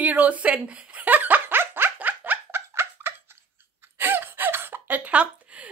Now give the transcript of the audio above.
Zero cent. Ik heb.